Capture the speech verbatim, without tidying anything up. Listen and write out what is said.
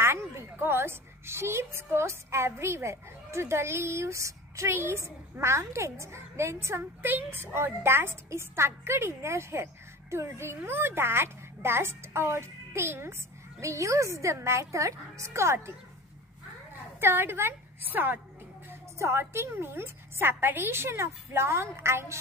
Because sheep goes everywhere, to the leaves, trees, mountains. Then some things or dust is stuck in their hair. To remove that dust or things, we use the method scouting. Third one, sorting. Sorting means separation of long and